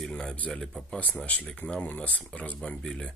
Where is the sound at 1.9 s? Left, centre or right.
Left.